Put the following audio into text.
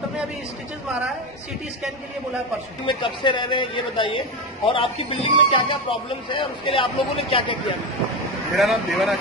ने अभी स्टिचेस मारा है, सीटी स्कैन के लिए बोला है परसों। में कब से रह रहे हैं ये बताइए, और आपकी बिल्डिंग में क्या क्या प्रॉब्लम्स है और उसके लिए आप लोगों ने क्या क्या किया? मेरा नाम देवान।